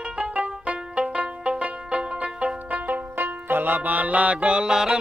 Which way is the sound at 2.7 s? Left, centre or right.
Right.